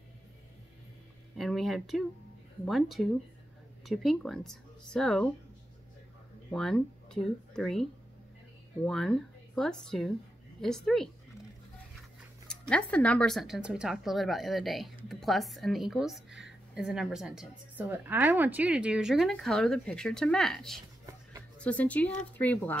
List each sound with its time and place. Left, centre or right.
1.4 s a woman's voice: centre
6.5 s speech: centre
8.8 s a woman's voice: centre
12.4 s a woman's voice: centre
21.0 s a sound: centre
21.5 s speech: centre